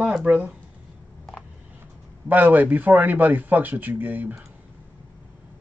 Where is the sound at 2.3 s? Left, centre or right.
Right.